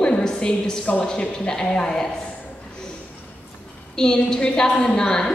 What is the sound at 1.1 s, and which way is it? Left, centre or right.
A woman's voice, centre.